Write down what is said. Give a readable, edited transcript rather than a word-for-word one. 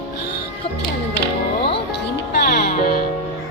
커피하는 거고 김밥.